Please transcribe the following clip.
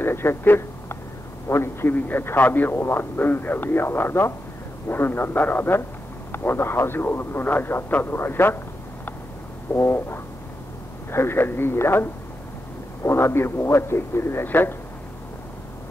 Gelecektir. 12.000 ekabir olan büyük evliyalar da onunla beraber orada hazır olup münacatta duracak. O tecelliyle ona bir kuvvet girilecek.